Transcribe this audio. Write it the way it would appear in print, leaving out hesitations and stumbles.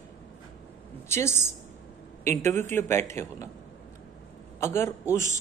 जिस इंटरव्यू के लिए बैठे हो ना, अगर उस